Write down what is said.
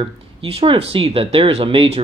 You sort of see that there is a major